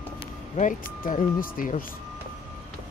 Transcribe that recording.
Right down the stairs.